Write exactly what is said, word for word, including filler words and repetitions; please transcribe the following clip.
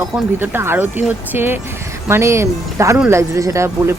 তখন ভিতরটা আরতি হচ্ছে, মানে দারুণ লাগছিল সেটা বলে।